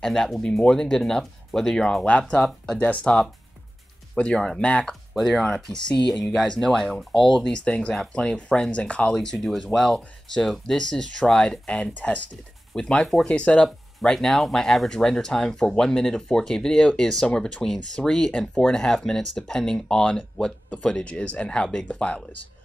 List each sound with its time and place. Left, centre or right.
0.0 s speech: centre
2.8 s speech: centre
9.1 s speech: centre